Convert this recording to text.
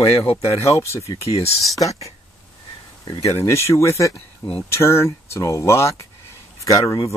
I hope that helps. If your key is stuck, or you've got an issue with it, it won't turn, it's an old lock, you've got to remove the